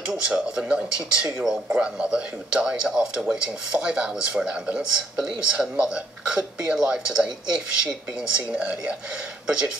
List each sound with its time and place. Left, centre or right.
0.0 s a man's voice: centre